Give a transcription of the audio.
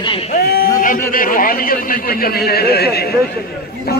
न तुम्हें रूहानियत में कोई कमी रह जाएगी।